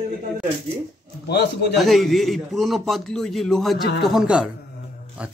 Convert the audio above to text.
বাঁশ গোঁজা। আচ্ছা, এই পুরোনো পাতগুলো, ওই যে লোহার যে তখনকার।